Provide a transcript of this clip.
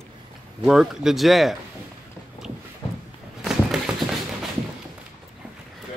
Work the jab.